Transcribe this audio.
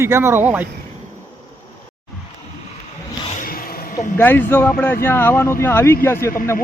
કેમેરો હો ભાઈ. તો ગાઈઝ, આપણે જ્યાં આવવાનું ત્યાં આવી ગયા છીએ. તમને.